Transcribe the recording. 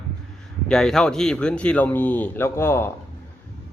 ใหญ่เท่าที่พื้นที่เรามีแล้วก็